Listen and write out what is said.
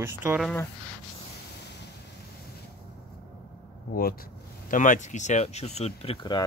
Сторону. Вот. Томатики себя чувствуют прекрасно.